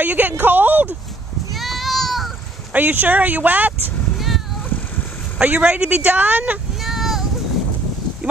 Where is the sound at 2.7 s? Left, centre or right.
Right.